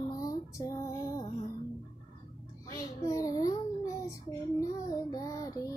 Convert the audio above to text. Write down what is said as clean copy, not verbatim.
My time, but I don't mess with nobody.